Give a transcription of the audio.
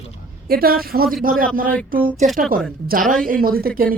এটা সামাজিকভাবে আপনারা একটু চেষ্টা করেন, যারাই এই নদীতে।